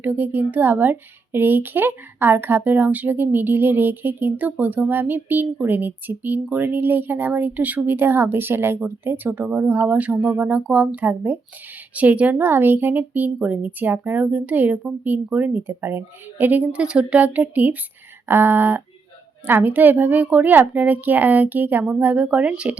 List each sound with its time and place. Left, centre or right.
0.0 s speech: right
12.4 s speech: right
18.3 s a sound: right
19.5 s speech: right